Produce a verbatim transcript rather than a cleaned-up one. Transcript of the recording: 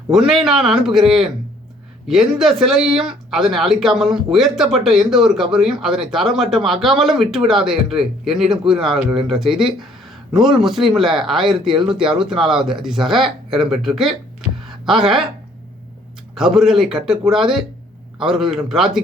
உன்னை நான் அனுப்புகிறேன், எந்த சிலையையும் அதனை அழிக்காமலும் உயர்த்தப்பட்ட எந்த ஒரு கபரையும் அதனை தரமட்டம் ஆக்காமலும் விட்டுவிடாதே என்று என்னிடம் கூறினார்கள் என்ற செய்தி நூல் முஸ்லீமில் ஆயிரத்தி எழுநூற்றி அறுபத்தி நாலாவது ஹதீஸாக இடம்பெற்றிருக்கு. ஆக கபர்களை கட்டக்கூடாது, அவர்களிடம் பிரார்த்தி.